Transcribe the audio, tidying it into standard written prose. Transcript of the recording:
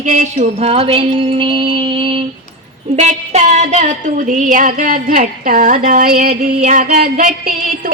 ಶುಭವೆನ್ನಿ. ಬೆಟ್ಟದ ತುದಿಯಾಗ ಘಟ್ಟದ ಎದಿಯಾಗ ಗಟ್ಟಿ.